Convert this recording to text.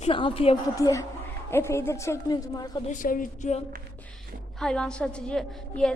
Ne yapıyor bu diye. Epeydir çekmiyordum arkadaşlar video. Hayvan satıcı yer.